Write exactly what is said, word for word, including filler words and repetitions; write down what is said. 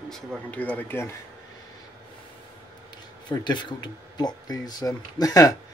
Let's see if I can do that again. Very difficult to block these um,